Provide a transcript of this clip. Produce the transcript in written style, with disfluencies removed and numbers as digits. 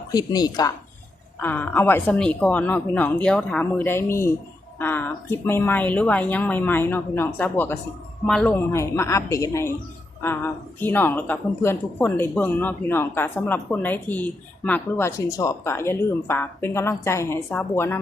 คลิปนี้ก็ เอาไว้ส่ำนี้ก่อนเนาะพี่น้องเดี๋ยวถ้ามื้อใดมี คลิปใหม่ๆ หรือว่าหยังใหม่ๆเนาะพี่น้องสาวบัวก็สิมาลงให้มาอัปเดตให้ พี่น้องแล้วก็เพื่อนๆทุกคนได้เบิ่งเนาะพี่น้องก็สำหรับคนใดที่มักหรือว่าชื่นชอบก็อย่าลืมฝากเป็นกำลังใจให้สาวบัวนำ